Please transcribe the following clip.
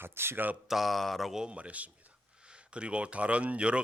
가치가 없다라고 말했습니다. 그리고 다른 여러